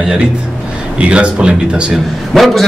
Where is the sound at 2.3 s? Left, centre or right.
Centre.